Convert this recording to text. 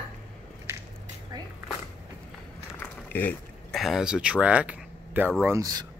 It has a track that runs